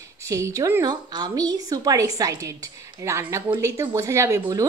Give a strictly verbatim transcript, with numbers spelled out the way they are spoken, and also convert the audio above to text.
সেই জন্য আমি সুপার এক্সাইটেড। রান্না করলেই তো বোঝা যাবে, বলুন।